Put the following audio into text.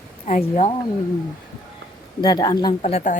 Ayan. Dadaan lang pala tayo.